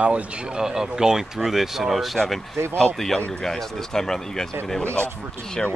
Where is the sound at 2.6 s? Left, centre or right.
Right.